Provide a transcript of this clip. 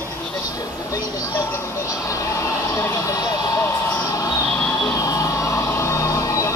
The initiative. Naveen has taken the initiative. He's going to get the 30 points.